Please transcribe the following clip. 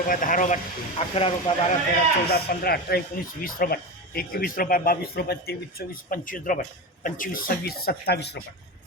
रुपये, 10 रुपये, 11 रुपये, 12, 13, 14, 15, 18, 19, 20 रुपये, 21 रुपये, 22 रुपये, 23, 24, 25 रुपये, 25, 26, 27 रुपये.